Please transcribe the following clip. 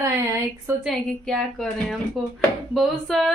रहे हैं, सोचे हैं कि क्या करें, हमको बहुत सारा।